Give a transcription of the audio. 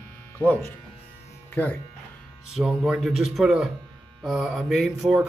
Closed. Okay, so I'm going to just put a main floor.